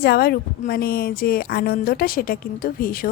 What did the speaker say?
যাওয়ার মানে যে আনন্দটা সেটা কিন্তু ভীষণ।